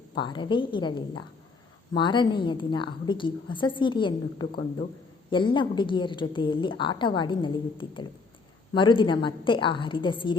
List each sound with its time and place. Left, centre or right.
0.1 s a woman's voice: left